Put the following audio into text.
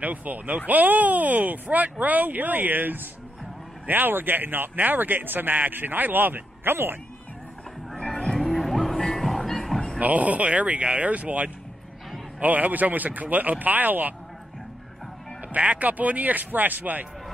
No full, no full. Oh, front row. Here he is. Now we're getting up. Now we're getting some action. I love it. Come on. Oh, there we go. There's one. Oh, that was almost a pile up. A back up on the expressway.